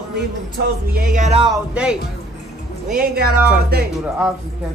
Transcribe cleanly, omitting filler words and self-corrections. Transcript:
Leave them toast. We ain't got all day. We ain't got all day. Through the options.